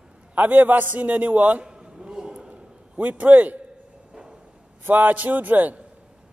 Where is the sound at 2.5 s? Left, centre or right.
Right.